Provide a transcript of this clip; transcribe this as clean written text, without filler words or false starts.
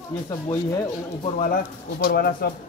ये सब वही है, ऊपर वाला सब।